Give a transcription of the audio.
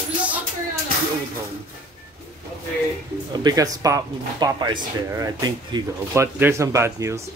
The old home. Okay. Because Papa is there, I think he go. But there's some bad news.